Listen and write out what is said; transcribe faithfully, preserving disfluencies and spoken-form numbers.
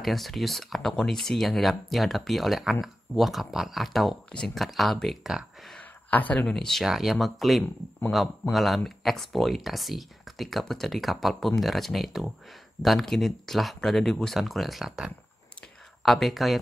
Yang serius atau kondisi yang dihadapi oleh anak buah kapal atau disingkat A B K asal Indonesia yang mengklaim mengalami eksploitasi ketika bekerja di kapal bendera Cina itu dan kini telah berada di Busan, Korea Selatan. A B K yang